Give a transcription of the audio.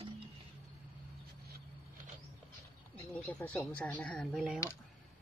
อันนี้จะผสมสารอาหารไว้แล้ว